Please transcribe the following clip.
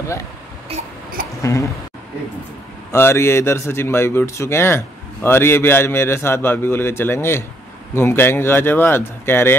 और ये इधर सचिन भाई भी उठ चुके हैं और ये भी आज मेरे साथ भाभी को लेकर चलेंगे, घूम के आएंगे गाजियाबाद। कह रहे।